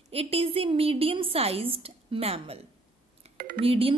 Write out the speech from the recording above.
It is a medium sized mammal. Medium.